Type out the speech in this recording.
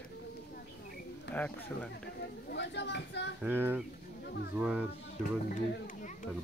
Excellent. Here is where Shivanji and